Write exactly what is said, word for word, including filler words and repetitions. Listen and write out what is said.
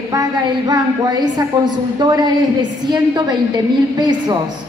Paga el banco a esa consultora es de ciento veinte mil pesos.